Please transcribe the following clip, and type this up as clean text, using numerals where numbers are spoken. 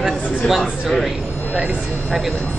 That's one story. That is fabulous.